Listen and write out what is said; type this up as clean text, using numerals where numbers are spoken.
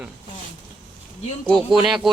ยืม กูแน่ กู